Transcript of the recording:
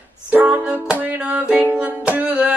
From the Queen of England to the